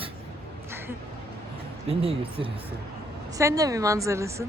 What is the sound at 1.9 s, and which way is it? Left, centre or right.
Speech, centre.